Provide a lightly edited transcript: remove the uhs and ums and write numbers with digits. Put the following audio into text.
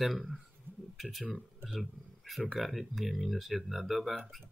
Przy czym szukali, nie, minus jedna doba.